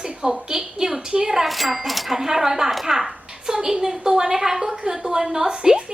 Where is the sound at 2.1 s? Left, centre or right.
Centre.